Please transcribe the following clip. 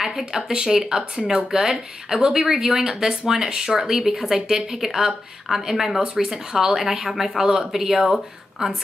I picked up the shade Up to No Good. I will be reviewing this one shortly because I did pick it up in my most recent haul, and I have my follow-up video on